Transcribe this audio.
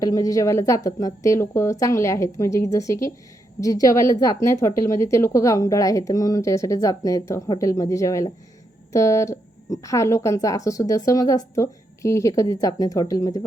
हॉटेलमध्ये जेवायला जातात ना, ते लोक चांगले आहेत. म्हणजे जसे की जे जेवायला जात नाहीत हॉटेलमध्ये ते लोक गावंढळ आहेत, म्हणून त्याच्यासाठी जात नाहीत हॉटेलमध्ये जेवायला. तर हा लोकांचा असं सुद्धा समज असतो की हे कधीच जात नाहीत हॉटेलमध्ये.